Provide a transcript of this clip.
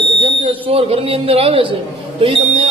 કેમ કે ચોર ઘરની અંદર આવે છે તો એ તમને.